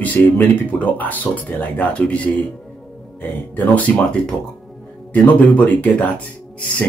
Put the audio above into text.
Be say many people don assault them like that. Wey be say they don't see mouth they talk. They not everybody get that sense.